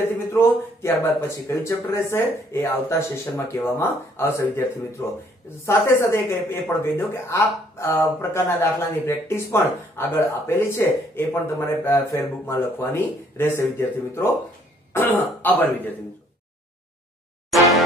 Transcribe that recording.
મિત્રો. ત્યારબાદ પછી કયું ચેપ્ટર રહેશે એ આવતા સેશનમાં કહેવામાં આવશે વિદ્યાર્થી મિત્રો. સાથે સાથે એ પણ કહી દઉં કે આ પ્રકારના દાખલાની પ્રેક્ટિસ પણ આગળ આપેલી છે, એ પણ તમારે ફેરબુકમાં લખવાની રહેશે વિદ્યાર્થી મિત્રો. આભાર વિદ્યાર્થી મિત્રો.